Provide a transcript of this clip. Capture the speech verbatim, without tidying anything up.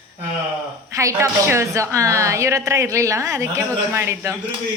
High top shoes ಇವ್ರ ಹತ್ರ ಇರಲಿಲ್ಲ, ಅದಕ್ಕೆ ಬುಕ್ ಮಾಡಿದ್ದು. ಇಬ್ರಿಗೂ.